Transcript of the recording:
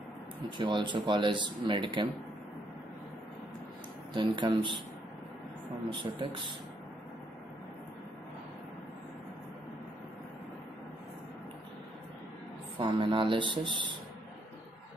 Which you also call as medchem. Then comes pharmaceutics, pharm analysis.